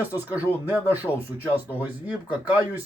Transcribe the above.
Чесно скажу, не знайшов сучасного знімка, каюсь.